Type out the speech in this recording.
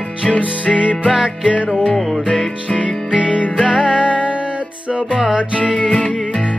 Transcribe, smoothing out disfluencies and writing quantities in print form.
You see back at old HEB, that's a Hibachi.